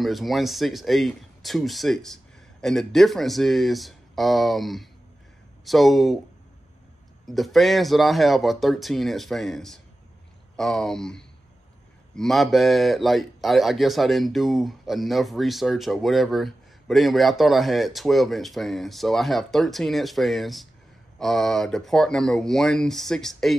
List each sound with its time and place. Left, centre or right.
0.0 s speech: centre
7.2 s speech: centre